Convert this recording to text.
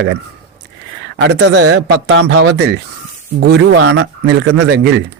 അടുത്തത് 10-ാം ഭാവത്തിൽ ഗുരുവാണ് നിൽക്കുന്നതെങ്കിൽ.